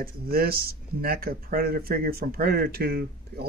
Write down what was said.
This NECA Predator figure from Predator 2, the